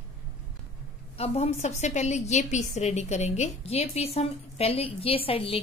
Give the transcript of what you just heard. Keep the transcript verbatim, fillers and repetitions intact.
अब हम सबसे पहले ये पीस रेडी करेंगे। ये पीस हम पहले ये साइड ले।